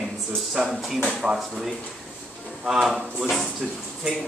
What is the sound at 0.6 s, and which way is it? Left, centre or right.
Speech, centre.